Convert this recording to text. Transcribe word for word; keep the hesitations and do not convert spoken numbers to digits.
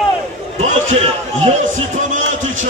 Boke, Josipa Matića.